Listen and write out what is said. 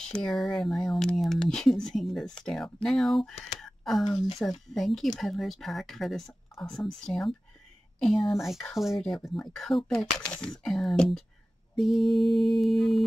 Year, and I only am using this stamp now. So thank you, Peddler's Pack, for this awesome stamp. And I colored it with my Copics, and the